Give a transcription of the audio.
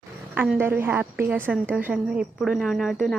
అందరూ హ్యాపీగా సంతోషంగా ఎప్పుడు నవ్వుతూ.